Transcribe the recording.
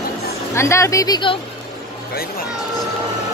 Andar, baby, go. Kain naman.